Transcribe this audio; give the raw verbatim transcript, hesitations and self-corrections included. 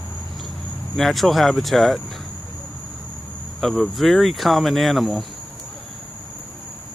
Natural habitat of a very common animal.